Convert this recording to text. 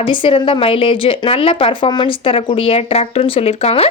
அதிசிறந்த mileage, நல்ல performance தரக்கூடிய டிராக்டர்னு சொல்லியிருக்காங்க.